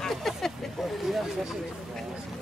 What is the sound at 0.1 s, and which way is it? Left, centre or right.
Vehicle, centre.